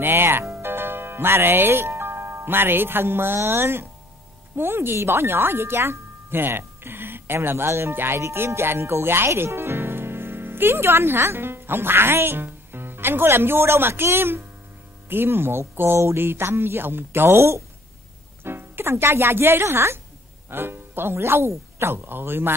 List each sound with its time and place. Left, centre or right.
0.0 s speech: right
8.2 s speech: right